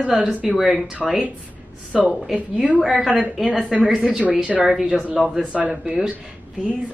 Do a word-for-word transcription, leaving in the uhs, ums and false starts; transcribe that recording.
As well just be wearing tights. So if you are kind of in a similar situation, or if you just love this style of boot, these